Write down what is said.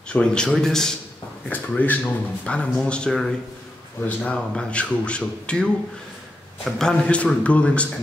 So enjoy this exploration of an abandoned monastery, what is now abandoned school. So two abandoned historic buildings and